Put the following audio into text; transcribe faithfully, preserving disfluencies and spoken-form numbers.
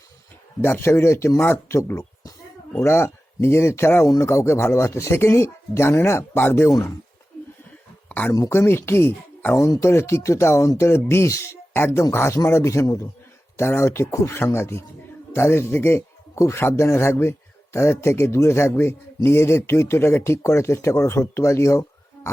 ব্যবসায়ীরা হচ্ছে মারাত্মক লোক। ওরা নিজেদের ছাড়া অন্য কাউকে ভালোবাসতে শেখেনি, জানে না, পারবেও না। আর মুখে মিষ্টি আর অন্তরে তিক্ততা, অন্তরে বিষ, একদম ঘাস মারা বিষের মতো। তারা হচ্ছে খুব সাংঘাতিক। তাদের থেকে খুব সাবধানে থাকবে, তাদের থেকে দূরে থাকবে। নিজেদের চরিত্রটাকে ঠিক করার চেষ্টা করো, সত্যবাদী হও।